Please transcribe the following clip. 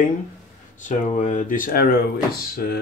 So this arrow is